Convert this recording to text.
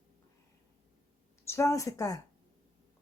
주황 색깔.